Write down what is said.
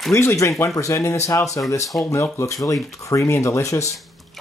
We usually drink 1% in this house, so this whole milk looks really creamy and delicious.